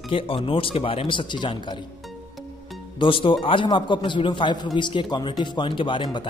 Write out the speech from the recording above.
और नोट्स के बारे में सच्ची जानकारी। दोस्तों, आज हम आपको अपने इस वीडियो में 5 रुपीज़ के कॉमेमोरेटिव कॉइन के बारे में बताएंगे।